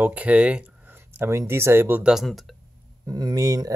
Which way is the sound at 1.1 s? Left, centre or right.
Right.